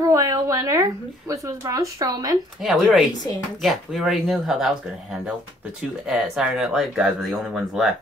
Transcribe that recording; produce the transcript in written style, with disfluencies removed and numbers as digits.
Royal winner, which was Braun Strowman. Yeah, we already knew how that was going to handle. The two Saturday Night Live guys were the only ones left.